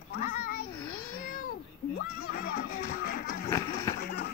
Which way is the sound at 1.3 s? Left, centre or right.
Left.